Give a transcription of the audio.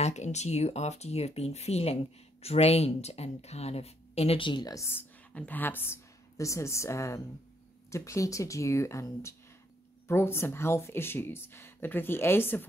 Back into you after you have been feeling drained and kind of energyless, and perhaps this has depleted you and brought some health issues. But with the Ace of